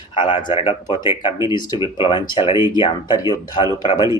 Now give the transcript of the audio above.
అలా జరగకపోతే కమ్యూనిస్టు విప్లవం చెలరేగి అంతర్యుద్ధాలు ప్రబలి.